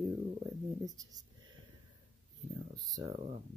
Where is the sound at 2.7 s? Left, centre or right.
Centre.